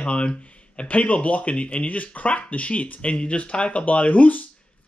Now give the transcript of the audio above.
Home and people are blocking you and you just crack the shits and you just take a bloody hoose.